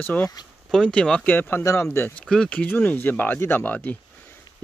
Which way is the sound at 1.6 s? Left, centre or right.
Left.